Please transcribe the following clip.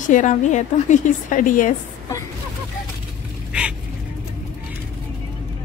शेरा भी है तो he said yes.